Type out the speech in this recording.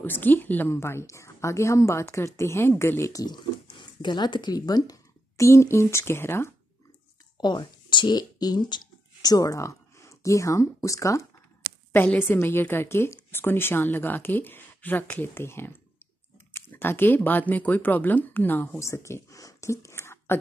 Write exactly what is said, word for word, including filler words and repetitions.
उसकी लंबाई। आगे हम बात करते हैं गले की। गला तकरीबन तीन इंच गहरा और छः इंच चौड़ा, ये हम उसका पहले से मेजर करके उसको निशान लगा के रख लेते हैं ताकि बाद में कोई प्रॉब्लम ना हो सके। ठीक।